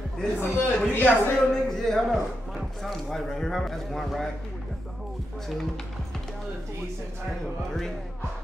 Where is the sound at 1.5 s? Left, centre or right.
Centre.